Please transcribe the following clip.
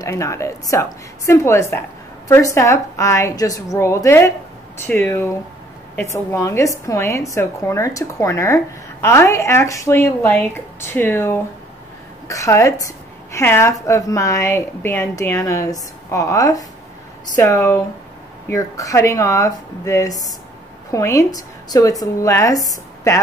I knot it. So simple as that. First step, I just rolled it to its longest point, so corner to corner. I actually like to cut half of my bandanas off. So you're cutting off this point so it's less